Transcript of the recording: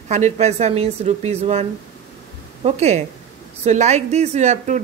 100 paisa means rupees 1. Okay, so like this you have to